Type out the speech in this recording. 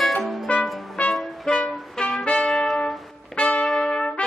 (no speech)